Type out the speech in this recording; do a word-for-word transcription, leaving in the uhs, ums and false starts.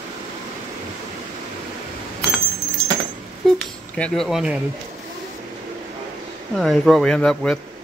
Oops, can't do it one-handed. All right, here's what we end up with.